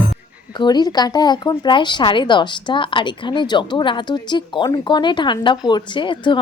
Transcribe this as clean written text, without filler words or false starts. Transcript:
ঘড়ির কাঁটা এখন প্রায় 10:30, আর এখানে যত রাত হচ্ছে কনকনে ঠান্ডা পড়ছে। তো।